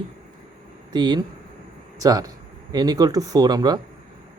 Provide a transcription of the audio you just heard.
3, 4, N equal to 4 আমরা।